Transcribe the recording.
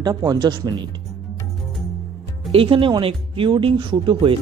50 minute. এইখানে অনেক prewedding শ্যুটও হয়ে।